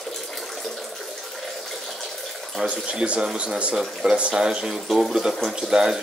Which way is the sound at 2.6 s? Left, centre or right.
Centre.